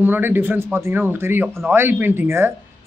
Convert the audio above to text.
முன்னாடி டிஃப்ரென்ஸ் பார்த்தீங்கன்னா உங்களுக்கு தெரியும். அந்த ஆயில் பெயிண்டிங்கை.